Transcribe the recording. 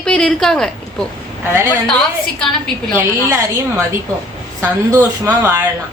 பேர் இருக்காங்க இப்போ. அதால வந்து டாக்ஸிக்கான பீப்புள். எல்லாரையும் மதிப்போம், சந்தோஷமா வாழலாம்.